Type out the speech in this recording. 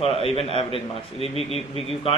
or even average marks. You can't.